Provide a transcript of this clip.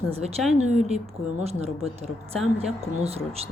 Звичайною ліпкою, можна робити рубцем, як кому зручно.